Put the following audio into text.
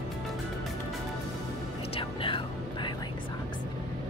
I don't know, but I like socks.